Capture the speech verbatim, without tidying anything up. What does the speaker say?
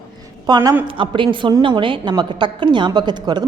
பணம் அப்படின்னு சொன்ன உடனே நமக்கு டக்குன்னு ஞாபகத்துக்கு வர்றது.